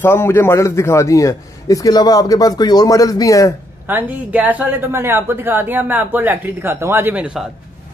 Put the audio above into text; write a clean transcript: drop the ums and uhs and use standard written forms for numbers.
साहब मुझे मॉडल्स दिखा दिए हैं, इसके अलावा आपके पास कोई और मॉडल्स भी हैं? हाँ जी, गैस वाले तो मैंने आपको दिखा दिया, मैं आपको इलेक्ट्रिक दिखाता हूँ, आज मेरे साथ।